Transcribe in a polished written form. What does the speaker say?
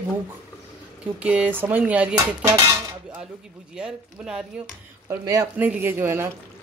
भूख, क्योंकि समझ नहीं आ रही है कि क्या खाएं। अभी आलू की भुजिया बना रही हूँ और मैं अपने लिए जो है ना।